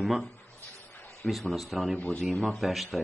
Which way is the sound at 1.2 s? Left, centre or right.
Centre.